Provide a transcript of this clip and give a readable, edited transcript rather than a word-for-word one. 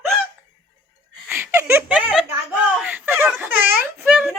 Filter, gago! Filter?